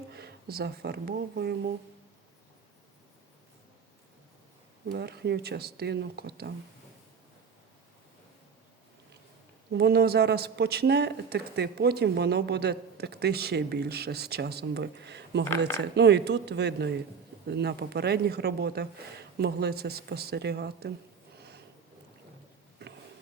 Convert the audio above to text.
Зафарбовуємо верхню частину кота. Воно зараз почне текти, потім воно буде текти ще більше з часом. Ви могли це. Ну і тут видно, і на попередніх роботах могли це спостерігати.